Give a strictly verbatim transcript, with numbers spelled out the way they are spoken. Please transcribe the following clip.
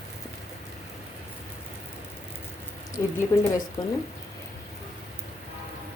ఇడ్లీ పిండి వేసుకొని.